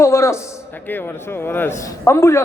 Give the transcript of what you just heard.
વરસ. ટકે વર્ષો વર્ષ. અંબુજા.